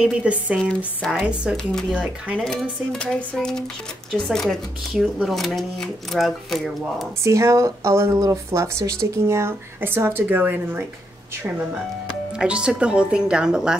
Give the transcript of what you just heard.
Maybe the same size, so it can be like kind of in the same price range. Just like a cute little mini rug for your wall. See how all of the little fluffs are sticking out? I still have to go in and like trim them up. I just took the whole thing down, but last